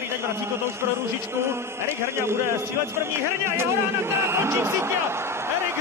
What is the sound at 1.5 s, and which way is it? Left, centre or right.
A man's voice, right.